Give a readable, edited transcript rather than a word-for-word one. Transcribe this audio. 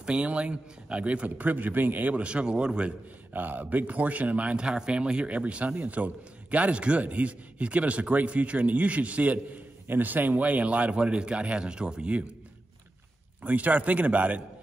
Family. I'm grateful for the privilege of being able to serve the Lord with a big portion of my entire family here every Sunday. And so God is good. He's given us a great future, and you should see it in the same way in light of what it is God has in store for you. When you start thinking about it,